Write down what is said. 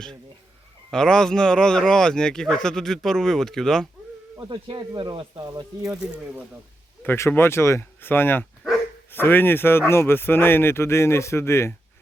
Разні, якихось. Це тут від пару виводків, да? Ото четверо осталось і один виводок. Так що бачили, Саня, свині все одно, без свиней не туди, не сюди.